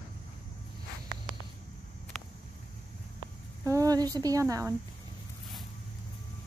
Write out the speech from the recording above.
Oh, there's a bee on that one.